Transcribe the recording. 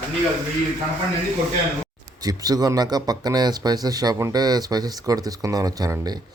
అన్నీ కాదు, మీ కనపడి అన్ని కొట్టాను. చిప్స్ కొన్నాక పక్కనే స్పైసెస్ షాప్ ఉంటే స్పైసెస్ కూడా తీసుకుందామని వచ్చానండి.